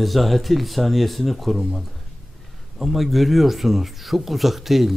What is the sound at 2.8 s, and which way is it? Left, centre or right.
Speech, centre.